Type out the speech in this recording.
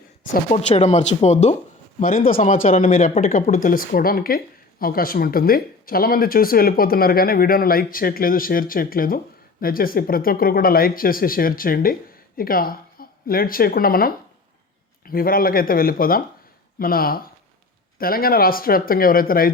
Support చేయడం మర్చిపోవద్దు. మరింత సమాచారాన్ని మీరు ఎప్పటికప్పుడు తెలుసుకోవడానికి అవకాశం ఉంటుంది. చాలామంది చూసి వెళ్ళిపోతున్నారు కానీ వీడియోను లైక్ చేయట్లేదు, షేర్ చేయట్లేదు. దయచేసి ప్రతి ఒక్కరు కూడా లైక్ చేసి షేర్ చేయండి. ఇక లేట్ చేయకుండా మనం వివరాలకైతే వెళ్ళిపోదాం. మన తెలంగాణ రాష్ట్ర వ్యాప్తంగా ఎవరైతే రైతు